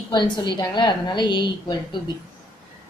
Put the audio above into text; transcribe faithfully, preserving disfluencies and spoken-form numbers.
ஈக்குவல்னு சொல்லிட்டாங்களே, அதனால ஏ equal to be.